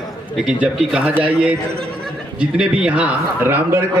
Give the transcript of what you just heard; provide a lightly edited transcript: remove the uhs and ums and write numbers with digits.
लेकिन जबकि कहा जाए ये जितने भी यहाँ रामगढ़।